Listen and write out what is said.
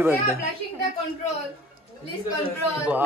Blushing the control. Please control.